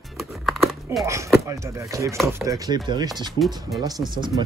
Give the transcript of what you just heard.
Oh, Alter, der Klebstoff, der klebt ja richtig gut. Aber lasst uns das mal